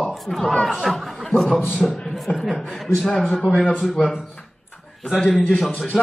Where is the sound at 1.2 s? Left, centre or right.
Centre.